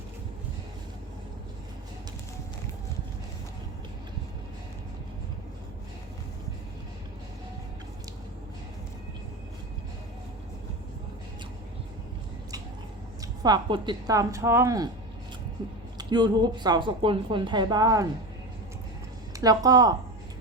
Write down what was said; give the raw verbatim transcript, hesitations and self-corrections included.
ฝากกดติดตามช่อง YouTube สาวสกลคนไทยบ้าน แล้วก็